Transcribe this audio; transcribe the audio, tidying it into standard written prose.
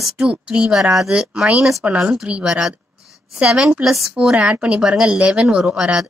2 3 வராது. மைனஸ் பண்ணாலும் 3 வராது. 7 + 4 ஆட் பண்ணி பாருங்க, 11 வரும், வராது.